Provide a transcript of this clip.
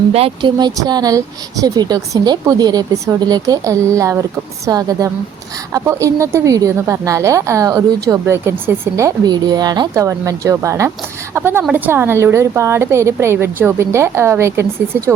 Back to my channel. Shefi ടോക്സിന്റെ പുതിയൊരു എപ്പിസോഡിലേക്ക് എല്ലാവർക്കും സ്വാഗതം. അപ്പോൾ ഇന്നത്തെ വീഡിയോ എന്ന് പറഞ്ഞാൽ ഒരു ജോബ് വേക്കൻസീസിന്റെ വീഡിയോയാണ്, ഗവൺമെൻറ് ജോബാണ്. അപ്പോൾ നമ്മുടെ ചാനലിലൂടെ ഒരുപാട് പേര് പ്രൈവറ്റ് ജോബിന്റെ വേക്കൻസീസ്.